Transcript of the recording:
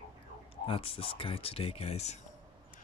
That's the sky today, guys.